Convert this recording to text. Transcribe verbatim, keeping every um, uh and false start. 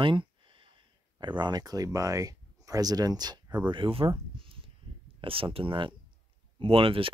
Ironically by President Herbert Hoover. That's something that one of his